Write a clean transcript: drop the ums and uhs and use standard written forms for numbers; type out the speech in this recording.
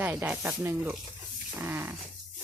ได้ได้แป๊บหนึ่งลูก